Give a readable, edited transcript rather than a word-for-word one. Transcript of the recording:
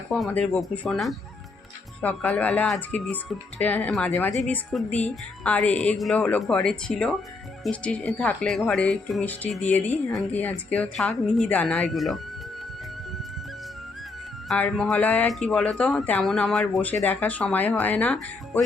দেখো আমাদের গোপুসোনা সকালবেলা আজকে বিস্কুট, মাঝে মাঝে বিস্কুট দিই, আর এগুলো হলো ঘরে ছিল, মিষ্টি থাকলে ঘরে একটু মিষ্টি দিয়ে দিই, আজকেও থাক মিহিদানা এগুলো। আর মহালয়া কি বলো তো, তেমন আমার বসে দেখার সময় হয় না, ওই।